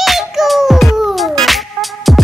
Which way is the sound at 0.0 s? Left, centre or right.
Centre.